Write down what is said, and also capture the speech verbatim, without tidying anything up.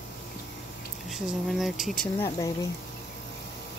She's over there teaching that baby.